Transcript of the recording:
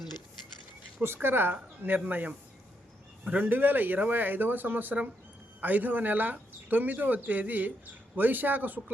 పుష్కర నిర్ణయం 2025వ సంవత్సరం 5వ నెల 9వ తేదీ వైశాఖ శుక్ల.